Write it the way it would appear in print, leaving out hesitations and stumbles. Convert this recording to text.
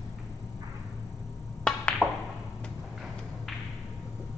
(no speech)